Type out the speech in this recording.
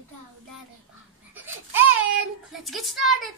And let's get started.